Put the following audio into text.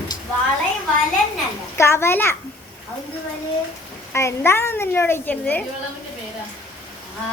വള വലന്നല്ല. കവല. അതെന്ത് വല? എന്താണെന്ന് നിന്നോട് ചോദിക്കരുത്. പേരാ.